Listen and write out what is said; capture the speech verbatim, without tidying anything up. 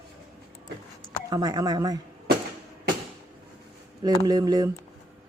เอาใหม่ เอาใหม่ เอาใหม่ ลืมลืมลืม